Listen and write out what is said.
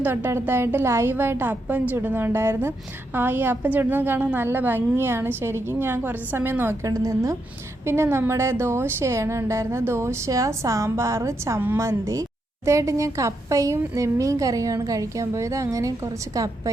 തൊട്ടടുത്തായിട്ട് ലൈവായിട്ട് അപ്പം ചുടുന്നുണ്ടായിരുന്നു. ഈ അപ്പം ചുടുന്നത് കാണാൻ നല്ല ഭംഗിയാണ് ശരിക്കും. ഞാൻ കുറച്ച് സമയം നോക്കിക്കൊണ്ട് നിന്നു. പിന്നെ നമ്മുടെ ദോശയാണ് ഉണ്ടായിരുന്നത്. ദോശ, സാമ്പാർ, ചമ്മന്തി. അടുത്തായിട്ട് ഞാൻ കപ്പയും നെമ്മീൻ കറിയുമാണ് കഴിക്കാൻ പോയത്. അങ്ങനെ കുറച്ച് കപ്പ.